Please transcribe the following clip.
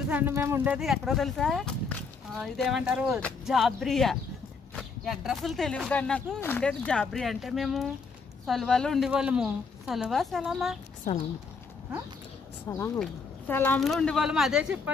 అండి మేము ఉండేది ఎక్కడో తెలుసా? ఇదేమంటారు జాబ్రియా. అడ్రస్లు తెలియదు కానీ నాకు ఉండేది జాబ్రియా. అంటే మేము సలువాలో ఉండేవాళ్ళము. సలువా సలామా? సలాం. సలాం. సలాంలో ఉండేవాళ్ళము. అదే చెప్పాను.